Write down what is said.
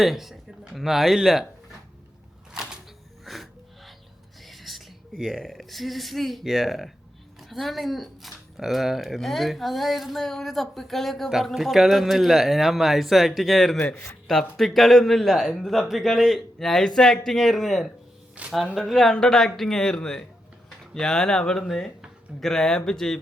ഒന്നും ആയില്ല. Seriously? Yeah. അതാണ്. അതാ എന്ത്? അതായിരുന്നു ഒരു തപ്പിക്കളിയൊക്കെ പറഞ്ഞു. തപ്പിക്കളിയൊന്നുമില്ല, ഞാൻ നൈസ് ആക്ടിങ് ആയിരുന്നു. തപ്പിക്കളിയൊന്നുമില്ല, എന്ത് തപ്പിക്കളി? നൈസ് ആക്ടിങ് ആയിരുന്നു. ഞാൻ 100-ൽ 100 ആക്ടിങ് ആയിരുന്നു. ഞാൻ അവിടുന്ന് ഗ്രാബ് ചെയ്.